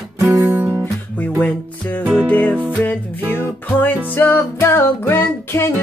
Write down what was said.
We went to different viewpoints of the Grand Canyon.